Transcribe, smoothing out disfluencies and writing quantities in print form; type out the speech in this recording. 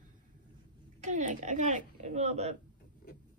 I got a little bit.